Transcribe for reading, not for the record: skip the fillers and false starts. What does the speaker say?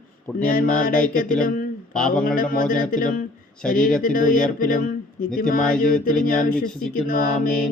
പുണ്യന്മാരുടെ ഐക്യത്തിലും പാപങ്ങളുടെ മോചനത്തിലും ശരീരത്തിന്റെ ഉയർപ്പിലും നിത്യമായ ജീവിതത്തിലും ഞാൻ വിശ്വസിക്കുന്നു. ആമേൻ.